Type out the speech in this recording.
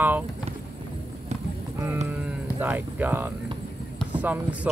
Like some sort.